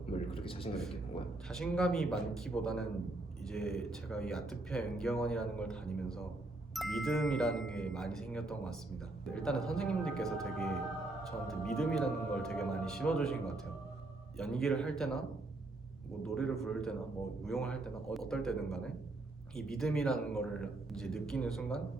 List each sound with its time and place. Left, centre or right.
0.3 s a sound: centre
1.5 s speech: centre
16.2 s speech: centre